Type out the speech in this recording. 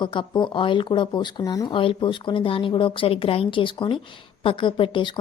ఒక cup oil కూడా పోసుకున్నాను. Oil పోసుకొని దాన్ని కూడా ఒకసారి గ్రైండ్ చేసుకొని పక్కకు పెట్టేసుకొని.